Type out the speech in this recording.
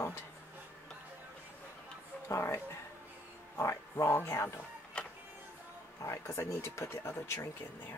All right. All right, wrong handle. All right, because I need to put the other drink in there.